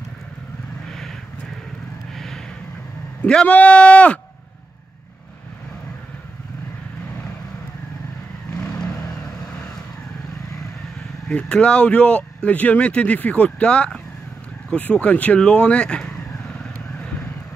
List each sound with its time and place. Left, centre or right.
2.1 s a sound: centre
3.2 s speech: centre
11.2 s speech: centre